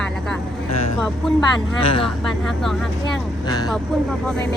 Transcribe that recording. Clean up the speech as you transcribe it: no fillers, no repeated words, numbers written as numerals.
แล้วก็ ขอบคุณบ้านฮักเนาะบ้านฮักน้องฮักแพงขอบคุณพ่อพ่อแม่แม่